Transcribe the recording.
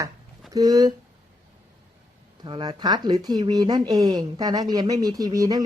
คือ โทรทัศน์หรือทีวีนั่นเอง ถ้านักเรียนไม่มีทีวีนัก